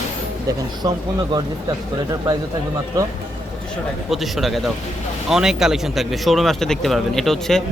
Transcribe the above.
দেখেন সম্পূর্ণ গর্জিয়াস কাজ করে, এটার প্রাইসও থাকবে মাত্র 2500 টাকা। দাও, অনেক কালেকশন থাকবে, শোরুমে আসতে দেখতে পারবেন। এটা হচ্ছে।